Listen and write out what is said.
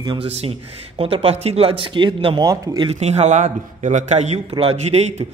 Digamos assim. Contrapartida, do lado esquerdo da moto, ele tem ralado, ela caiu pro lado direito.